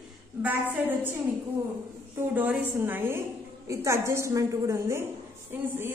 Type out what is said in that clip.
Back side వచ్చి మీకు 2 డోరీస్ ఉన్నాయి, విత్ అడ్జస్ట్మెంట్ కూడా ఉంది.